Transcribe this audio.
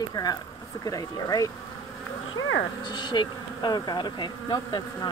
Shake her out. That's a good idea, right? Sure. Just shake. Oh god, okay. Nope, that's not.